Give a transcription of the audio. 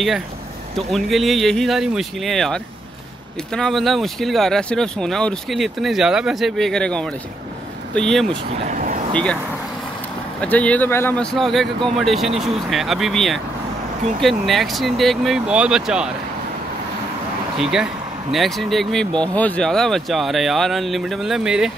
ठीक है, तो उनके लिए यही सारी मुश्किलें हैं यार। इतना बंदा मुश्किल कर रहा है सिर्फ सोना और उसके लिए इतने ज़्यादा पैसे पे करे अकोमोडेशन, तो ये मुश्किल है, ठीक है। अच्छा, ये तो पहला मसला हो गया कि अकोमोडेशन इश्यूज़ हैं, अभी भी हैं, क्योंकि नेक्स्ट इनटेक में भी बहुत बच्चा आ रहा है, ठीक है, नेक्स्ट इनटेक में भी बहुत ज़्यादा बच्चा आ रहा है यार, अनलिमिटेड। मतलब मेरे।